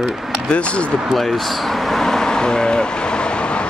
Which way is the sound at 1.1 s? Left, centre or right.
Centre.